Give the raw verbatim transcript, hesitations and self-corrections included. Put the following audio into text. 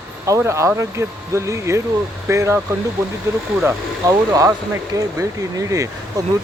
ಅವರ ಆರೋಗ್ಯದಲ್ಲಿ ಏರುಪೇರು ಕಂಡು ಬಂದಿದ್ದರೂ ಕೂಡ ಅವರು ಹಾಸನಕ್ಕೆ ಭೇಟಿ ನೀಡಿ.